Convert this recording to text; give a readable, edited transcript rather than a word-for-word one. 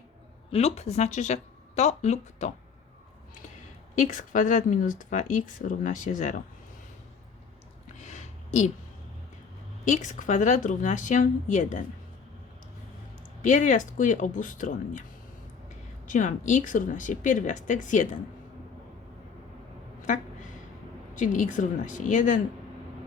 Lub znaczy, że to lub to. X kwadrat minus 2x równa się 0. I x kwadrat równa się 1. Pierwiastkuję obustronnie. Czyli mam x równa się pierwiastek z 1. Tak? Czyli x równa się 1.